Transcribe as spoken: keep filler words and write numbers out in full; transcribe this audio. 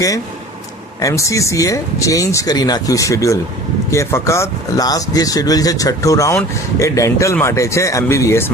કે એમસીસીએ ચેન્જ કરી નાખ્યું શેડ્યુલ કે ફક્ત લાસ્ટ જે શેડ્યુલ છે, છઠ્ઠું રાઉન્ડ, એ ડેન્ટલ માટે છે, એમબીબીએસ.